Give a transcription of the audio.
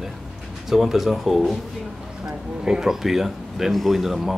So one person hold properly, then go into the mouth.